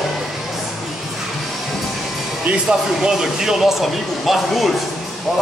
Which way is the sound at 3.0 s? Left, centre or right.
Centre.